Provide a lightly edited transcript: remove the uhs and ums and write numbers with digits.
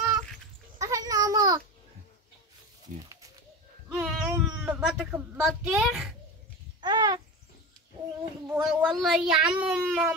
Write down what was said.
إحنا ما بطيخ. والله يا عمو.